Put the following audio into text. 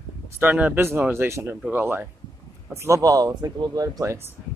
Starting a business organization to improve our life. Let's love all. Let's make the world a better place.